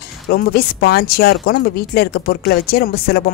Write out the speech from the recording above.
ரொம்பவே ஸ்பாஞ்சியாக இருக்கும். நம்ம வீட்டில் இருக்க பொருட்களை வச்சு ரொம்ப சுலபமாக.